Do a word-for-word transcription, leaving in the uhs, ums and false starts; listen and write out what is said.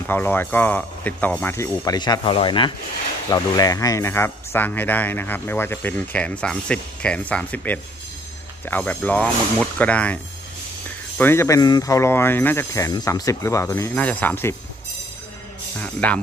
เพลาลอยก็ติดต่อมาที่อู่ปริชาติเพลาลอยนะ เราดูแลให้นะครับ สร้างให้ได้นะครับ ไม่ว่าจะเป็นแขน สามสิบ แขน สามสิบเอ็ด จะเอาแบบล้อมุดๆก็ได้ ตัวนี้จะเป็นเพลาลอยน่าจะแขน สามสิบ หรือเปล่าตัวนี้น่าจะ สามสิบ ดาม